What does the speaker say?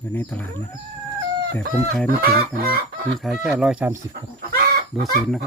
อยู่ในตลาดนะครับ แต่ผมขายไม่ถึงกันนะครับผมขายแค่130ครับ เบอร์0นะครับ